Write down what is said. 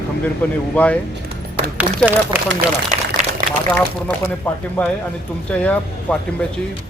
खंबीरपणे उभा आहे आणि तुमच्या ह्या प्रसंगाला माझा हा पूर्णपणे पाठिंबा आहे आणि तुमच्या ह्या पाठिंब्याची.